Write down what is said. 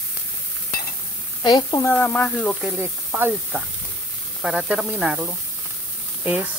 Esto nada más lo que le falta para terminarlo es